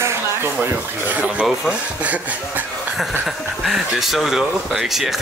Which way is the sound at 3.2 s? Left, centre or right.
Centre.